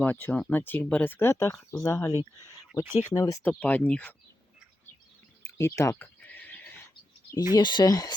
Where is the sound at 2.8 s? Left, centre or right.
Right.